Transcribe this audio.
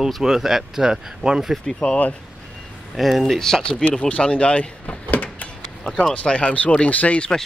Halsworth at 1:55, and it's such a beautiful sunny day. I can't stay home sorting seeds, especially